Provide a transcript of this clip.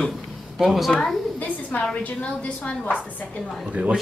Both also. One, this is my original, this one was the second one. Okay, what's